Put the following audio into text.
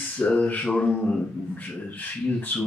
Schon viel zu.